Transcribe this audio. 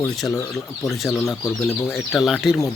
পরিচালনা করবেন এবং একটা লাঠির মধ্যে।